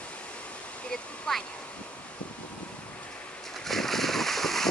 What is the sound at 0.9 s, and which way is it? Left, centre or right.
Waterfall, centre.